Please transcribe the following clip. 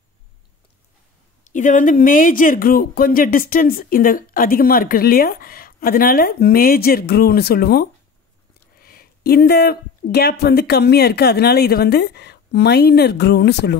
இதை வந்து major groove, கொஞ்சம் டிஸ்டன்ஸ் இந்த அதிகமாக இருக்குது இல்லையா, அதனால் மேஜர் க்ரூவ்னு சொல்லுவோம். இந்த கேப் வந்து கம்மியாக இருக்குது, அதனால் இதை வந்து மைனர் க்ரூவ்னு சொல்லுவோம்.